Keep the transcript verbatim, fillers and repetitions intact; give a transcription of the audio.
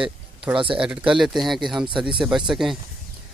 थोड़ा सा एडिट कर लेते हैं कि हम सर्दी से बच सकें।